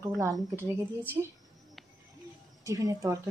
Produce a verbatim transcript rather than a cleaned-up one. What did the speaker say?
কতগুলো আলু কেটে রেখে দিয়েছি টিফিনের তরকারি।